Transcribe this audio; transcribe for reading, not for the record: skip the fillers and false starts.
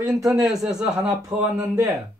인터넷에서 하나 퍼왔는데.